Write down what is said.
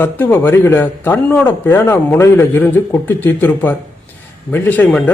தத்துவ வரிகளை தன்னோட பேனா முனையில இருந்து கொட்டி தீர்த்திருப்பார். மெல்லிசை மன்னர்.